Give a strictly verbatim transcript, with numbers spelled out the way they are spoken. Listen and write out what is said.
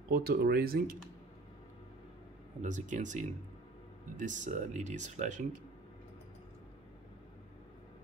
Auto erasing, and as you can see, this uh, L E D is flashing.